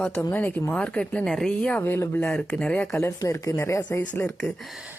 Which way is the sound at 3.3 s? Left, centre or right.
Left.